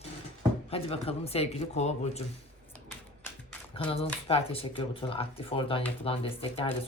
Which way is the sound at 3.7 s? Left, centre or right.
Centre.